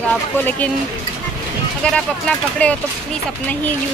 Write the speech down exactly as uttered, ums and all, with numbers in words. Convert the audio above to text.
आपको, लेकिन अगर आप अपना पकड़े हो तो प्लीज़ अपना ही यूज़।